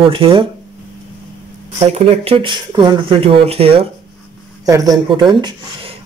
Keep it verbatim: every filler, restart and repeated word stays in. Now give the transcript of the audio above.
Volt here. I connected two hundred twenty volt here at the input end.